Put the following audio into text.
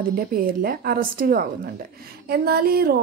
അതിന്റെ പേരിൽ അറസ്റ്റിലും ആകുന്നുണ്ട്. എന്നാൽ ഈ